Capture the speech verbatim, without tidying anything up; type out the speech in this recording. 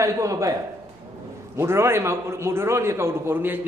Alikuwa mabaya. Mundu ũrĩa mũndũ ũronire kaũndũ koru.